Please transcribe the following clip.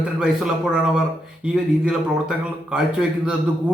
22 വയസ്സുള്ളപ്പോഴാണ് അവർ ഈ രീതിയിലുള്ള പ്രവർത്തനങ്ങൾ കാഴ്ചവെക്കുന്നതെന്ന്.